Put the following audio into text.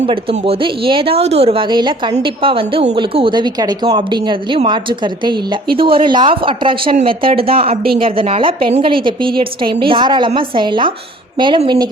பயன்படுத்தும் போது ஏதாவது ஒரு வகையில் கண்டிப்பாக வந்து உங்களுக்கு உதவி கிடைக்கும் அப்படிங்கிறதுலையும் மாற்று கருத்தே இல்லை. இது ஒரு law of attraction method தான் அப்படிங்கிறதுனால பெண்கள் இதை பீரியட்ஸ் டைம்லேயும் தாராளமாக செய்யலாம். மேலும் இன்னைக்கு.